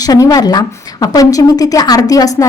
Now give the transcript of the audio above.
शनिवारला पंचमी तिथी अर्धी असणार.